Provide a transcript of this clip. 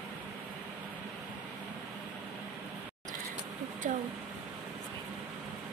रुक जाओ।